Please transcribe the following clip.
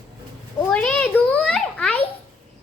ওরে দূর আই.